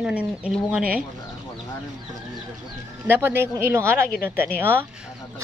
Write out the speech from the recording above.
Ano ning ilungan ni eh? Dapat na kong ilong ara gyud ta ni oh.